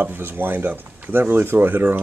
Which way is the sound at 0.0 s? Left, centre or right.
Right.